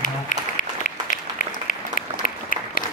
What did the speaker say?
No.